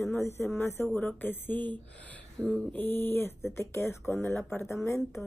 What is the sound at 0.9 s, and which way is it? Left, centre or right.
Speech, left.